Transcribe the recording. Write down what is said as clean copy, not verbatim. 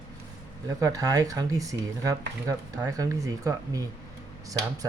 แล้วก็ท้ายครั้งที่ 4 นะครับเห็นไหมครับท้ายครั้งที่ 4 ก็มี 3